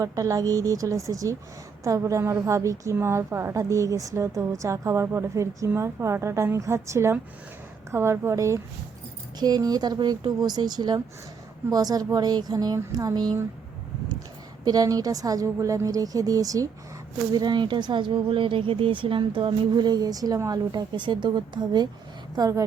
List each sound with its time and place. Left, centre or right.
0.0 s a woman's voice: right
9.4 s speech: right
11.7 s a woman's voice: right
14.6 s a woman's voice: right
17.3 s speech: right
22.4 s a woman's voice: right